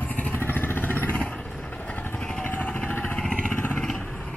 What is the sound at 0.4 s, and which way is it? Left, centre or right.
Vehicle, left.